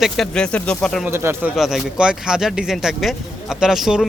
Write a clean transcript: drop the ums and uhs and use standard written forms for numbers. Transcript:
প্রত্যেকটা ড্রেসের দোপাট্টার মধ্যে টার্সেল করা থাকবে, কয়েক হাজার ডিজাইন থাকবে। আপনারা শোরুম।